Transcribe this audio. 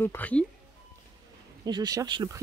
Le prix. Et je cherche le prix.